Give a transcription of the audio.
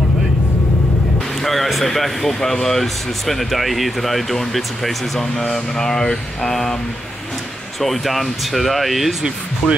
Okay, so back at Paul Pablo's, spent the day here today doing bits and pieces on the Monaro. So what we've done today is we've put